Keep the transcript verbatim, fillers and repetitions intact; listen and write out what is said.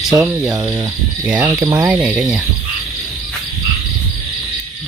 Sớm giờ gã cái máy này cả nhà.